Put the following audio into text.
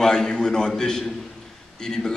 NYU and auditioned. Edie.